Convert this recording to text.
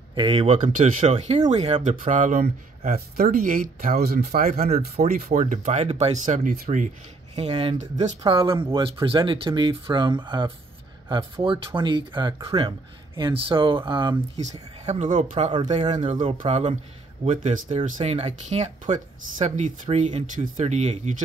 Hey, welcome to the show. Here we have the problem 38,544 divided by 73. And this problem was presented to me from 420 Crim. And so he's having a little problem, or they are in their little problem with this. They're saying I can't put 73 into 38.